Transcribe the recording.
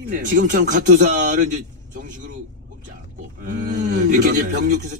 지금처럼 카투사를 이제 정식으로 뽑지 않았고 이렇게 이제 병력에서.